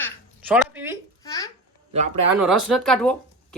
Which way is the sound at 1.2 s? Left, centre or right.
Centre.